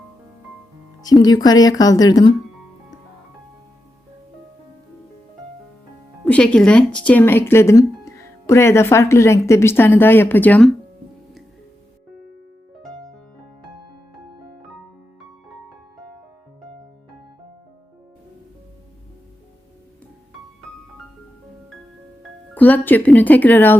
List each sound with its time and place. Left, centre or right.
1.0 s speech: centre
6.2 s speech: centre
22.5 s speech: centre